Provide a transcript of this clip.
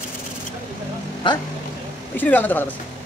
ها؟ 20 ريال نظف هذا بس.